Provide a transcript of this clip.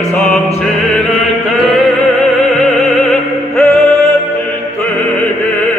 세상 지낼 때 햇빛 되게.